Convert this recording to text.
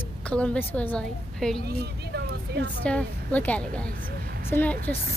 Columbus was like pretty and stuff. Look at it, guys. Isn't it just